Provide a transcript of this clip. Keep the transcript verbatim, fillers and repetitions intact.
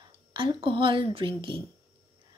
Alcohol drinking.